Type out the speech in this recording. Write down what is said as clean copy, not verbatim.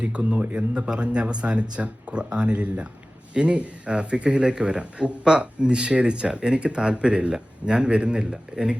ഇരിക്കുന്നു എന്ന് പറഞ്ഞവസാനിച്ച ഖുർആനിലില്ല. ഇനി ഫിഖ്ഹിലേക്ക് വരാം. ഉപ്പ നിഷേധിച്ചാൽ എനിക്ക് താല്പര്യമില്ല, ഞാൻ വരുന്നില്ല, എനിക്ക്